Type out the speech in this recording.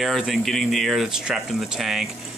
Air than getting the air that's trapped in the tank.